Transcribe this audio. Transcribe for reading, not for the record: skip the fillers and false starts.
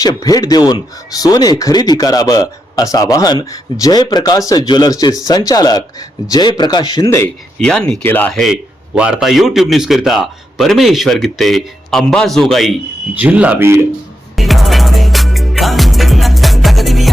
भेट देऊन सोने खरेदी करावं, असं आवाहन जयप्रकाश ज्वेलर्सचे संचालक जयप्रकाश शिंदे यांनी केलं आहे. वार्ता युट्यूब न्यूज करिता परमेश्वर गित्ते, अंबाजोगाई, जिल्हा बीड.